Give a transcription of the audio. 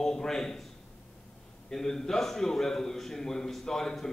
Whole grains. In the Industrial Revolution, when we started to